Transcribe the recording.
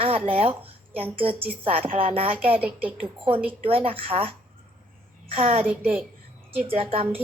อาดแล้ว ยังเกิดจิตสาธารณะแก่เด็กๆทุกคนอีกด้วยนะคะ ค่ะเด็กๆ กิจกรรมที่